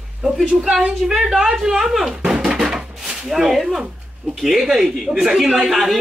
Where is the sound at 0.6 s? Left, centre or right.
Centre.